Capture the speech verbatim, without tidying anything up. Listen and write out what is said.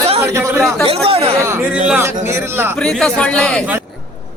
ಎಲ್ಗೋಣ? ನೀರಿಲ್ಲ, ವಿಪರೀತ ಸೊಳ್ಳೆ.